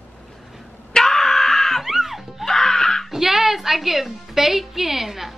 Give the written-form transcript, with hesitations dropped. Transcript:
Yes, I get bacon.